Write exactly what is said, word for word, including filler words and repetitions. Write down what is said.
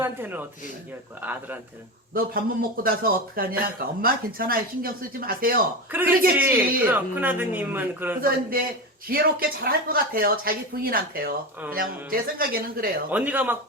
한테는 어떻게 얘기할 거야? 아들한테는. 너 밥 못 먹고 나서 어떡하냐? 그러니까 엄마 괜찮아요. 신경 쓰지 마세요. 그러겠지. 그럼 큰아드님은 그런. 그래서 근데 지혜롭게 잘할 것 같아요. 자기 부인한테요. 그냥 음. 제 생각에는 그래요. 언니가 막.